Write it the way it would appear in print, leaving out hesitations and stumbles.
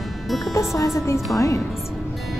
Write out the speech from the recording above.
Look at the size of these bones.